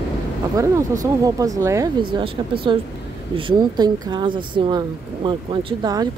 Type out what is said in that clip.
Agora não, só são roupas leves. Eu acho que a pessoa junta em casa assim uma quantidade.